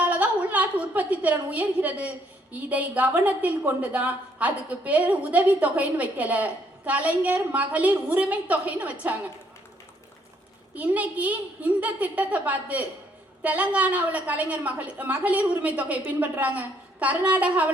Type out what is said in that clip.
தான் உள்நாட்டு உற்பத்தி திறன் உயர்கிறது. இதை கவனத்தில் கொண்டுதான் அதுக்கு பேரு உதவி தொகைன்னு வைக்கல, கலைஞர் மகளிர் உரிமை தொகைன்னு வச்சாங்க. இன்னைக்கு இந்த திட்டத்தை பார்த்து தெலங்கானாவில் கலைஞர் மகளிர் உரிமை தொகையை பின்பற்றாங்க, கர்நாடகாவில்.